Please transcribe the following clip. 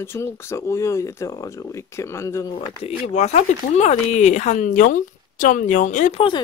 중국산 우유 이래 들어가지고 이렇게 만든 것 같아요. 이게 와사비 분말이 한 0.01%